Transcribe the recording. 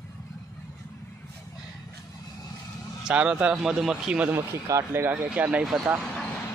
चारों तरफ मधुमक्खी मधुमक्खी काट लेगा क्या क्या नहीं पता।